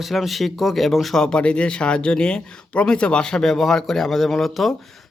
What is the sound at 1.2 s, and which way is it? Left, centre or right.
Speech, left.